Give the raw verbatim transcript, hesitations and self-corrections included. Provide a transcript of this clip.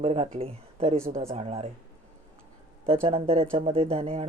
घातली तरीसुद्धा चालणार आहे. त्याच्यानंतर याच्यामध्ये धने आणि.